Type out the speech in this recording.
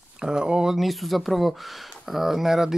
Ovo nisu zapravo, ne radi.